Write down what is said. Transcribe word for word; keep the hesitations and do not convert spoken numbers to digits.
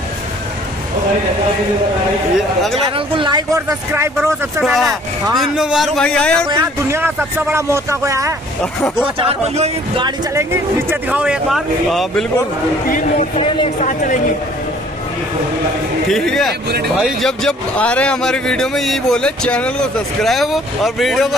ये अगला चैनल को लाइक और सब्सक्राइब करो सबसे पहले। हाँ, तीनों बार भाई आए और दुनिया का सबसे बड़ा मौत का कोई है। दो चार को ही गाड़ी चलेंगी, नीचे दिखाओ एक बार। हाँ बिल्कुल, तीन मोटरसाइकिल एक साथ चलेंगी। ठीक है भाई, जब जब आ रहे हैं हमारी वीडियो में यही बोले चैनल को सब्सक्राइब और वीडियो को।